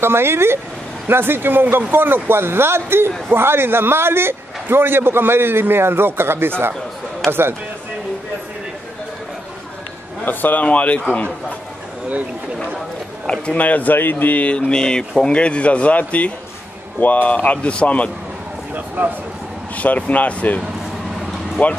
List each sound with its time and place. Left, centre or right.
0.0 s a man's voice: right
10.2 s speech: left
13.3 s speech: left
14.7 s speech: centre
19.0 s a man's voice: right
19.8 s speech: left